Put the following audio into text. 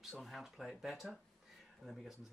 On how to play it better, and then we get onto